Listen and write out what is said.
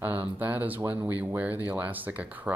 That is when we wear the elastic across.